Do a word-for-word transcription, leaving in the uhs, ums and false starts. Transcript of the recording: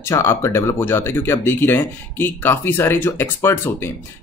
अच्छा आपका डेवलप हो जाता है, क्योंकि आप देख ही रहे हैं कि काफी सारे जो एक्सपर्ट्स होते हैं।